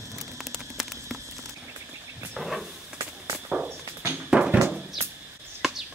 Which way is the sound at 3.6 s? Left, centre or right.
Right.